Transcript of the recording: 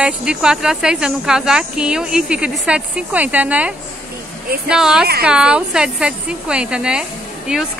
De 4 a 6 anos, um casaquinho e fica de 7,50, né? Não, as calças é de 7,50, né? E os